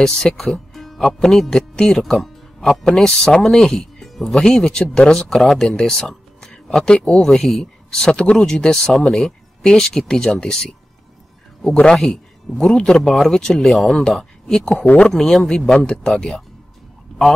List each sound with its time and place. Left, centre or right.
0.4 s speech: centre
5.4 s speech: centre
5.7 s speech: centre
12.0 s a man's voice: centre
13.7 s speech: centre